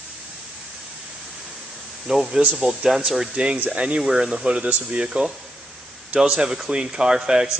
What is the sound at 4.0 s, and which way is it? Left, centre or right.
Speech, centre.